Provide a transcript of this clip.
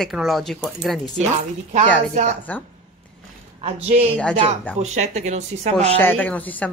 Tecnologico grandissimo. Chiavi di casa. Chiavi di casa. Agenda, Agenda. Pochette che non si sa mai. Pochette che non si sa.